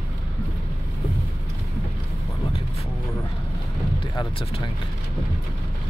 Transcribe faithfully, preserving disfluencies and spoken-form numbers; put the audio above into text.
We're looking for the additive tank.